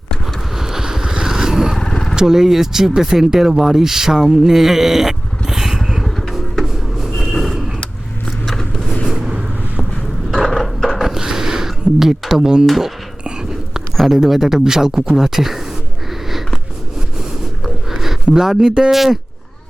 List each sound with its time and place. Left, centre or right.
0.5 s a sound: centre
1.8 s vehicle: centre
2.1 s speech: centre
4.3 s vehicle: centre
6.1 s a sound: centre
7.0 s vehicle: centre
8.4 s vehicle: centre
10.5 s mechanisms: centre
11.0 s a sound: centre
12.6 s speech: centre
13.2 s biting: centre
13.9 s a sound: centre
14.3 s speech: centre
18.3 s speech: centre